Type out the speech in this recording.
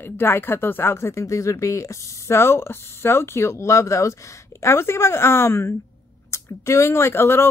Die cut those out because I think these would be so, so cute. Love those. I was thinking about doing like a little